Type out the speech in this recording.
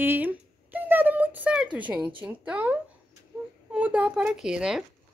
E tem dado muito certo, gente. Então, mudar para quê, né?